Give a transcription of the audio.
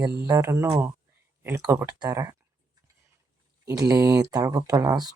ಎಲ್ಲರೂ ಇಳ್ಕೊಬಿಡ್ತಾರೆ. ಇಲ್ಲಿ ತಳಗುಪ್ಪ ಲಾಸ್ಟ್.